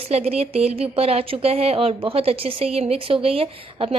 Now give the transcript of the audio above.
लग रही है, तेल भी ऊपर आ चुका है और बहुत अच्छे से ये मिक्स हो गई है। अब मैं